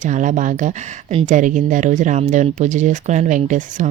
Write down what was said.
చాలా బాగా జరిగింది. ఆ రోజు రామదేవుని పూజ చేసుకున్నాను, వెంకటేశ్వర స్వామి.